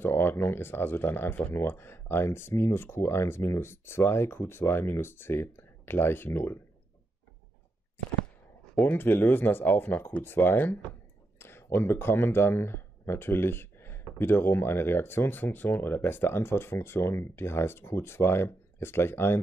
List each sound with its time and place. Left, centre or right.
0.0 s speech: left
8.8 s speech: left